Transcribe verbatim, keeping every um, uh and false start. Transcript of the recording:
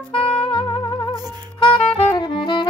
(no speech)